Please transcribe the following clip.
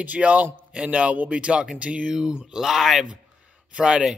Y'all, and we'll be talking to you live Friday.